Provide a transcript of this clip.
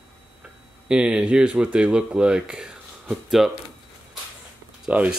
And here's what they look like hooked up. It's obviously